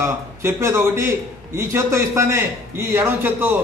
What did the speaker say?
చెప్పేది ఒకటి, ఈ చేత్తో ఇస్తానే ఈ ఎడమ చేత్తో.